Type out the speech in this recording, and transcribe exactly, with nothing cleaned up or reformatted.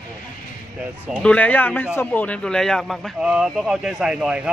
แต่สอง ดูแลยากไหมส้มโอเนี่ยดูแลยากมากไหม เอ่อต้องเอาใจใส่หน่อยครับ